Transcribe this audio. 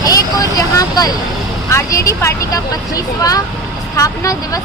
एक और जहां कल आरजेडी पार्टी का 25वां स्थापना दिवस।